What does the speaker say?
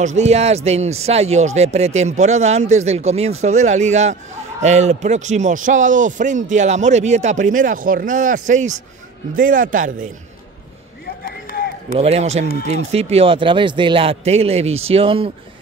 Días de ensayos de pretemporada antes del comienzo de la liga el próximo sábado frente a la Amorebieta, primera jornada, 6 de la tarde. Lo veremos en principio a través de la televisión.